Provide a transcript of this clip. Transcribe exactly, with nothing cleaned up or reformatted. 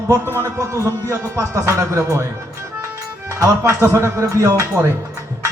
বর্তমানে কতজন বিয়া তো পাঁচটা ছয়টা করে বয়, আবার পাঁচটা ছয়টা করে বিয়াও করে।